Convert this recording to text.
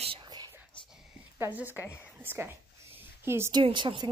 Okay, guys, this guy, he is doing something.